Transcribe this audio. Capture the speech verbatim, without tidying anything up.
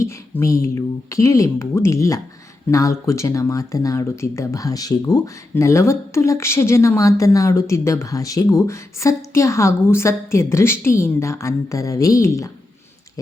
ಮೇಲು ಕೀಳೆಂಬುದಿಲ್ಲ. ನಾಲ್ಕು ಜನ ಮಾತನಾಡುತ್ತಿದ್ದ ಭಾಷೆಗೂ ನಲವತ್ತು ಲಕ್ಷ ಜನ ಮಾತನಾಡುತ್ತಿದ್ದ ಭಾಷೆಗೂ ಸತ್ಯ ಹಾಗೂ ಸತ್ಯ ದೃಷ್ಟಿಯಿಂದ ಅಂತರವೇ ಇಲ್ಲ.